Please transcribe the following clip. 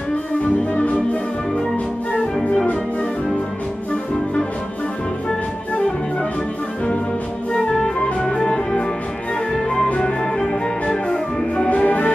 (no speech)